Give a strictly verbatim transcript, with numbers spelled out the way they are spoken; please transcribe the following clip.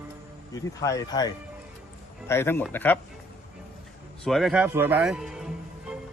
อยู่ที่ไทยไทย ไทยทั้งหมดนะครับ สวยไหมครับ สวยไหม